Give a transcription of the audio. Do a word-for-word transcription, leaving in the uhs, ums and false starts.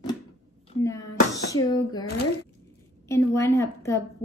na sugar, and one half cup.